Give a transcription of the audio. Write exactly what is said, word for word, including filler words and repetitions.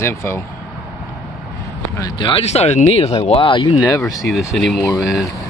Info. Right there. I just thought it was neat. I was like, wow, you never see this anymore, man.